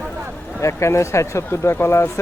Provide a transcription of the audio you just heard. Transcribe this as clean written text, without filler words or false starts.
একখানে 60-70টা কলা আছে।